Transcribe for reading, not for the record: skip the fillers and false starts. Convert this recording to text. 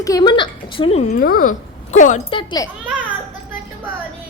ఏమన్నా చూడు, నిన్ను కొట్టట్లే.